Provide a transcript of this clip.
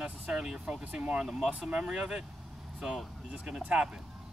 Necessarily, you're focusing more on the muscle memory of it. So you're just going to tap it.